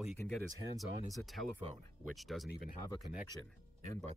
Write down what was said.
He can get his hands on is a telephone, which doesn't even have a connection. And by